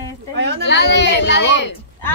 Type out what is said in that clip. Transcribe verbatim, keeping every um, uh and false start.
La de, la de.